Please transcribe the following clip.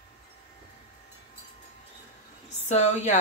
So yeah,